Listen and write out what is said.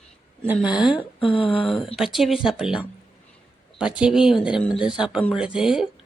நம்ம பச்சையாகவே சாப்பிட்லாம். பச்சையாகவே வந்து நம்ம வந்து சாப்பிடும் பொழுது.